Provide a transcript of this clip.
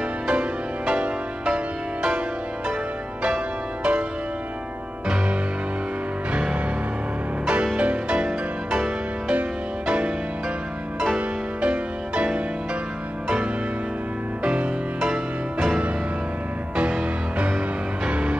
(no speech)